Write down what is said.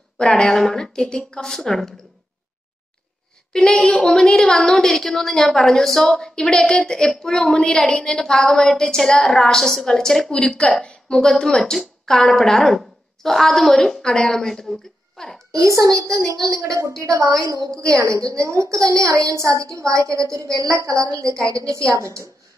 ഒരു അടയാളമാണ് teething cough കാണപ്പെടുന്നത്. പിന്നെ ഈ ഉമിനീര് വന്നുകൊണ്ടിരിക്കുന്നു എന്ന് ഞാൻ പറഞ്ഞു. സോ ഇവിടെയൊക്കെ എപ്പോഴും ഉമിനീര് അടിയുന്നതിന്റെ ഭാഗമായിട്ട് ചില റാഷസുകൾ, ചില കുരുക്കൾ മുഖത്തും മറ്റും കാണപ്പെടാറുണ്ട്. സോ അതും ഒരു അടയാളമായിട്ട് നമുക്ക് പറയാം. ഈ സമയത്ത് നിങ്ങൾ നിങ്ങളുടെ കുട്ടിയുടെ വായി നോക്കുകയാണെങ്കിൽ നിങ്ങൾക്ക് തന്നെ അറിയാൻ സാധിക്കും, വായ്ക്കകത്തൊരു വെള്ള കളറിൽ നിങ്ങൾക്ക് ഐഡന്റിഫൈ ചെയ്യാൻ പറ്റും.